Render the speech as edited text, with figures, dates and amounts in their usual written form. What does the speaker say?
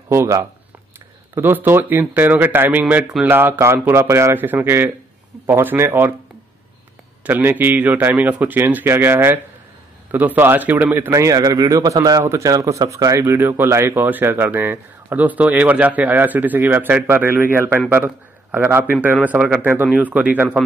होगा। तो दोस्तों, इन ट्रेनों के टाइमिंग में टुंडला, कानपुर, प्रयागराज स्टेशन के पहुंचने और चलने की जो टाइमिंग है उसको चेंज किया गया है। तो दोस्तों, आज की वीडियो में इतना ही। अगर वीडियो पसंद आया हो तो चैनल को सब्सक्राइब, वीडियो को लाइक और शेयर कर दें। और दोस्तों, एक बार जाके IRCTC की वेबसाइट पर रेलवे की हेल्पलाइन पर अगर आप इन ट्रेनों में सफर करते हैं तो न्यूज़ को रिकन्फर्म।